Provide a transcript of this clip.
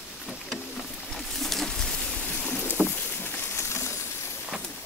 (no speech)